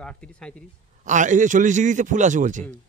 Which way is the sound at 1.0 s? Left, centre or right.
Right.